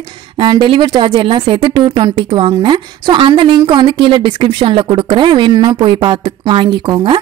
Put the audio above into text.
Delivery charge எல்லாம் சேர்த்து 220க்கு வாங்கினேன். ஸோ அந்த லிங்க் வந்து கீழே டிஸ்கிரிப்ஷனில் கொடுக்குறேன், வேணும்னா போய் பார்த்து வாங்கிக்கோங்க.